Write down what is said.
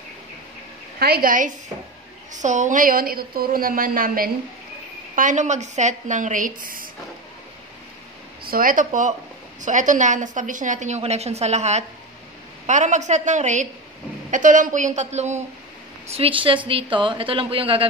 Hi guys! So ngayon, ituturo naman namin paano mag-set ng rates. So eto po. So eto na, na-establish na natin yung connection sa lahat. Para mag-set ng rate, ito lang po yung tatlong switches dito. Ito lang po yung gagamitin.